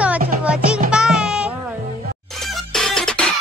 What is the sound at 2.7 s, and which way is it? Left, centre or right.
Music, centre.